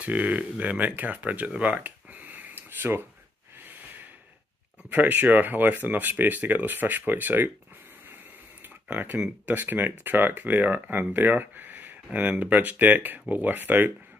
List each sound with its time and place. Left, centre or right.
0.0 s speech: right
1.5 s a sound: centre
3.6 s snort: right
4.8 s speech: right
8.6 s a sound: right
9.5 s speech: right